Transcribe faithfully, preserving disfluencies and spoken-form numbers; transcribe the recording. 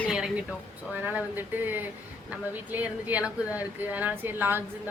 இறங்கிட்டோம். ஸோ அதனால் வந்துட்டு நம்ம வீட்டிலேயே இருந்துட்டு எனக்கும் இதாக இருக்குது. அதனால் சரி லாட்ஜ் இந்த.